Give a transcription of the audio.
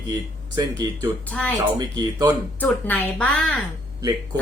กี่เส้นกี่จุด ใช่ เสามีกี่ต้น จุดไหนบ้าง เหล็กโค